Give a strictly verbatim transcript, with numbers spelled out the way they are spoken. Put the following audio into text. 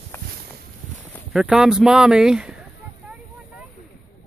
Here comes Mommy.